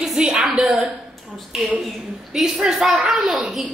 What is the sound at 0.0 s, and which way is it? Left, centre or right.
Speech, centre.